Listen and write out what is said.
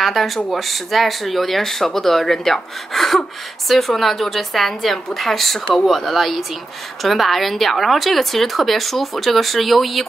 但是我实在是有点舍不得扔掉，所以说呢，就这三件不太适合我的了，已经准备把它扔掉。然后这个其实特别舒服，这个是优衣。